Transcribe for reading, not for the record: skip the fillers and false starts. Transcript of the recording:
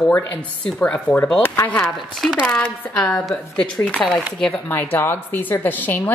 Board and super affordable. I have 2 bags of the treats I like to give my dogs. These are the Shameless.